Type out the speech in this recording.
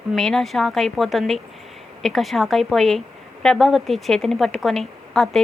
Meena shock అయిపోతుంది. ఇక shock అయిపోయి ప్రభావతి చేతిని పట్టుకొని, అత్తయ్య.